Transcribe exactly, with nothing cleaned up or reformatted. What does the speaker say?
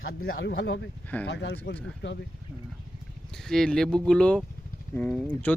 সার দিলে আরও ভালো হবে, হ্যাঁ, ফলটা আরও পরিপুষ্ট হবে। যে লেবুগুলো উম, যদি।